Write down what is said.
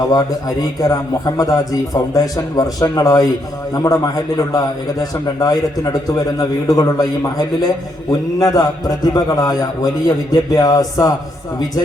Award Areekkara Muhammad Haji foundation വർഷങ്ങളായി നമ്മുടെ മഹലിലുള്ള ഏകദേശം 2000-ത്തിനടുത്ത് വരുന്ന വീടുകളുള്ള ഈ മഹലിലെ ഉന്നത പ്രതിഭകളായ വലിയ വിദ്യാഭ്യാസ വിജയ.